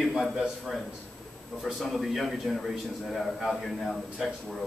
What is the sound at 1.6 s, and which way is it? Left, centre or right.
A man's voice, centre.